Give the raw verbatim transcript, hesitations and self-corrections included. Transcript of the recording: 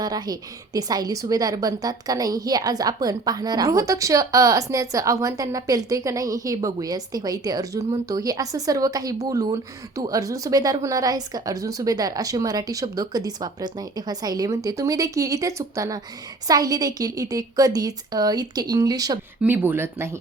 आहे. ते सायली सुभेदार बनतात का नाही हे आज आपण पाहणार आहोत. गृहतक्ष अ, असण्याचं आव्हान त्यांना पेलते का नाही हे बघूयाच. तेव्हा इथे अर्जुन म्हणतो, हे असं सर्व काही बोलून तू अर्जुन सुभेदार होणार आहेस का? अर्जुन सुभेदार असे मराठी शब्द कधीच वापरत नाही. तेव्हा सायली म्हणते, तुम्ही देखील इथे चुकताना. सायली देखील इथे कधीच अ, इतके इंग्लिश शब्द मी बोलत नाही.